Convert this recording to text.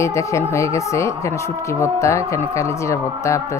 এই দেখেন হয়ে গেছে। এখানে শুটকি ভর্তা, এখানে কালিজিরা ভর্তা, আপনার।